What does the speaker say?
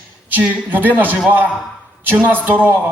Чи людина жива, чи вона здорова.